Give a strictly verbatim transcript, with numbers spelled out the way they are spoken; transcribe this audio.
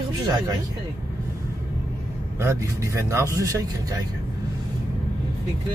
Op zijn zijkantje. Nou, die, die vent naast ons is zeker een kijker. Vind ik.